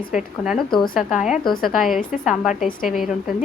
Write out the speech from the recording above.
పెట్టుకున్నాను. దోసకాయ వేస్తే సాంబార్ టేస్టే వేరుంటుంది.